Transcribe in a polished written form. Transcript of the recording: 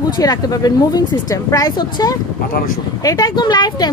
গুছিয়ে রাখতে পারবেন, moving system. Price হচ্ছে 1800। এটা একদম লাইফ টাইম।